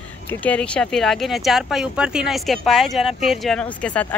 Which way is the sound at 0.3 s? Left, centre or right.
Centre.